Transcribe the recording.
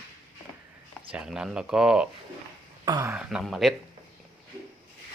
จากนั้นเราก็ นำเมล็ด